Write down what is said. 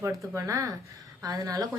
படுத்துப்பேனா, அதனால.